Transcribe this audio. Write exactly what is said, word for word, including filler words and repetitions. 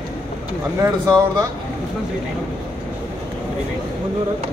ಹನ್ನೆರಡು ಸಾವಿರದ.